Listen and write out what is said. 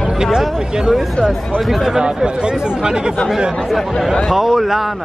Ja, so ist das. Trotzdem keine Gefühle. Paulaner.